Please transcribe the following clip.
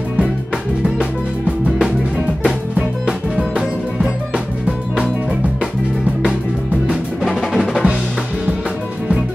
(no speech)